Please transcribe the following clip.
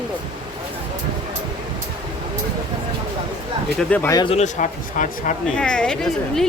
এটা দিয়ে ভাইয়ার জন্য শার্ট শার্ট shirt নিয়ে। হ্যাঁ, এটা।